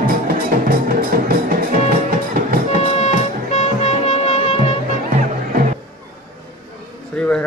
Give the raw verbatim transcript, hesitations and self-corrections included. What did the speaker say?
Shri.